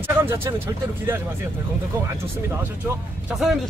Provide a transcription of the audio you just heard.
차감 자체는 절대로 기대하지 마세요. 덜컹덜컹 안 좋습니다. 아셨죠? 자, 사장님들.